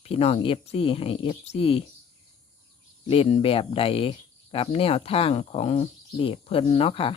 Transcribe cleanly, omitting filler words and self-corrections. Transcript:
พี่น้อง FC ให้ FC เล่นแบบใดกับแนวทางของเลขเพิ่นเนาะค่ะ